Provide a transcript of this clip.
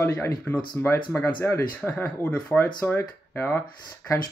Soll ich eigentlich benutzen, weil jetzt mal ganz ehrlich, ohne Feuerzeug, ja, kein